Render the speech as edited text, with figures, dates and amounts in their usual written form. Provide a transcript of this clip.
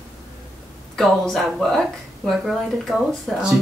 Goals at work, work-related goals.